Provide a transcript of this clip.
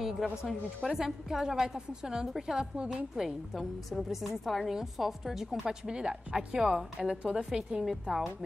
gravação de vídeo, por exemplo, que ela já vai estar funcionando porque ela é plug and play, então você não precisa instalar nenhum software de compatibilidade. Aqui, ó, ela é toda feita em metal,